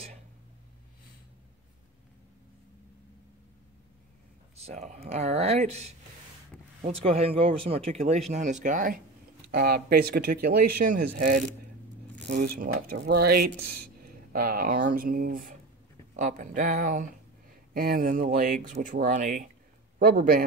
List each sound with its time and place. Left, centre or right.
4.6 s speech: right
12.5 s speech: right